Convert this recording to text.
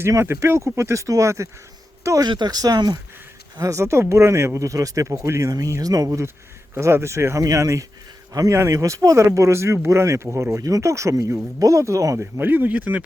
Знімати пилку, потестувати. Теж так само. А зато бурани будуть рости по коліна. Мені знову будуть казати, що я гам'яний господар, бо розвів бурани по городі. Ну так що мені, в болото, о, де, маліну діти не.